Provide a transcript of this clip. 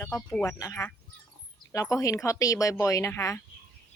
แล้วก็ปวดนะคะ เราก็เห็นเขาตีบ่อยๆนะคะ